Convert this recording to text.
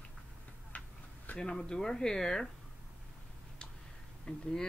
Then I'm gonna do her hair. And then